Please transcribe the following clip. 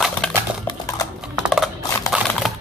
(no speech)